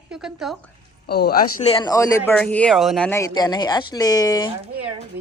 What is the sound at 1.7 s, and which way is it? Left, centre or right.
Speech, centre.